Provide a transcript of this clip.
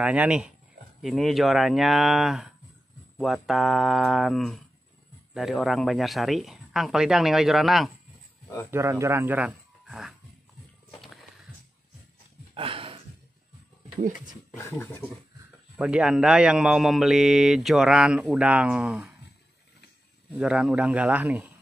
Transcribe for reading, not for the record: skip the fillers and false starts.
Jorannya nih. Ini jorannya buatan dari orang Banjarsari. Ang palidang ningali joran ang. Joran joran joran. Nah. Bagi Anda yang mau membeli joran udang galah nih.